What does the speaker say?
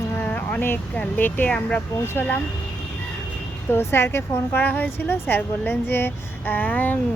অনেক লেটে আমরা পৌঁছলাম। তো স্যারকে ফোন করা হয়েছিল, স্যার বললেন যে